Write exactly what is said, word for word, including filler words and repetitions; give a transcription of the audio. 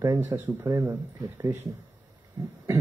Recompensa suprema, que es Krishna.